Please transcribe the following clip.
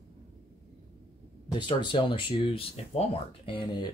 They started selling their shoes at Walmart, and it